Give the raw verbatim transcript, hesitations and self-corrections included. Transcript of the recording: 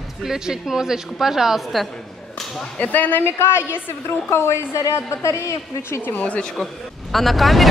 Включить музычку, пожалуйста. Это я намекаю, если вдруг у кого есть заряд батареи, включите музычку. А на камере